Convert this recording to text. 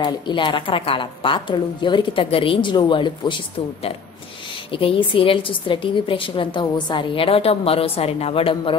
ఇలా రకరకాల పాత్రలు ఎవరికి తగ్గ రేంజ్లో వాళ్ళు పోషిస్తూ ఉంటారు. ఇక ఈ సీరియల్ చూస్తున్న టీవీ ప్రేక్షకులంతా ఓసారి ఏడవటం, మరోసారి నవ్వడం, మరో